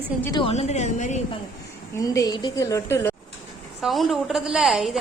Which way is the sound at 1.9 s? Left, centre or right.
Centre.